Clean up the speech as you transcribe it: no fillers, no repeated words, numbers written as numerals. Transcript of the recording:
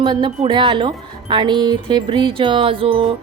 मधनं पुढे आलो आणि इथे ब्रिज जो.